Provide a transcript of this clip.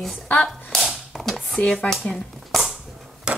These up. Let's see if I can.